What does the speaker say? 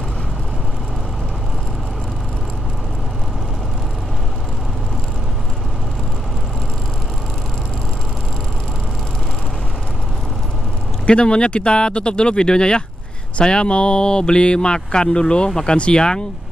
Oke teman-teman, kita tutup dulu videonya ya. Saya mau beli makan dulu, makan siang.